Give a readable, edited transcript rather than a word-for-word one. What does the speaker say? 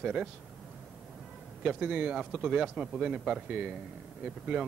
Και αυτό το διάστημα που δεν υπάρχει επιπλέον.